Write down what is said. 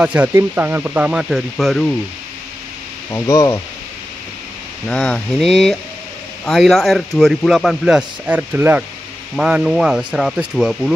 Jatim, tangan pertama dari baru. Monggo. Nah, ini Ayla R 2018 R Deluxe manual 120